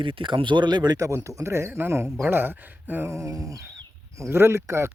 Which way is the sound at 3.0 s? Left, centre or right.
Right.